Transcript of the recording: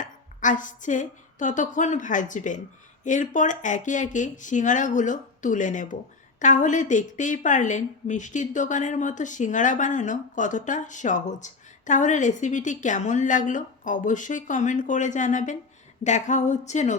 আসছে ততক্ষণ ভাজবেন। এরপর একে একে সিঙ্গারাগুলো তুলে নেব। তাহলে দেখতেই পারলেন মিষ্টির দোকানের মতো সিঙ্গারা বানানো কতটা সহজ। তাহলে রেসিপিটি কেমন লাগলো অবশ্যই কমেন্ট করে জানাবেন। দেখা হচ্ছে।